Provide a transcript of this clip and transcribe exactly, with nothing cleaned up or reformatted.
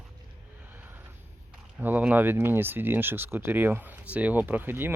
Головна відмінність від інших скутерів — це його проходимість.